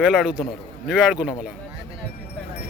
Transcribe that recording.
వేలు అడుగుతున్నారు. నువ్వే అడుగున్నావు మళ్ళా?